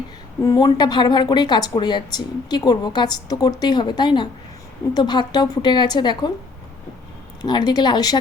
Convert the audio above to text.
মনটা ভার ভার করেই কাজ করে যাচ্ছি। কী করব, কাজ তো করতেই হবে, তাই না? তো ভাতটাও ফুটে গেছে দেখো। আর এদিকে লাল শাক।